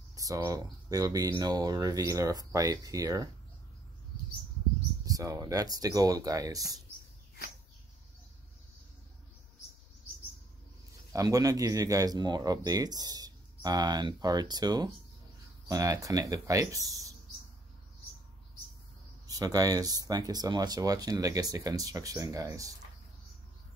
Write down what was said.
So there will be no revealer of pipe here. So that's the goal, guys. I'm gonna give you guys more updates on part 2 when I connect the pipes. So guys, thank you so much for watching Legacy Construction, guys.